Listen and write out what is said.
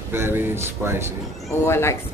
Very spicy. Oh, I like.